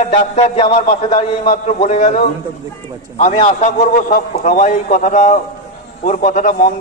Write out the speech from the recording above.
Doctor যে আমার পাশে দাঁড়িয়ে এই মাত্র বলে গেল, আমি আশা করব সবাই এই কথাটা, ওর কথাটা মন।